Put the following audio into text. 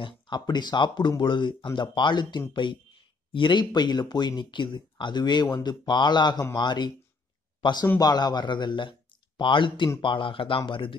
அப்படி சாப்பிடும் பொழுது அந்த பாலித்தீன் பை இரைப்பையில் போய் நிற்கிது. அதுவே வந்து பாலாக மாறி பசும்பாலாக வர்றதில்ல, பாலித்தீன் பாலாக தான் வருது.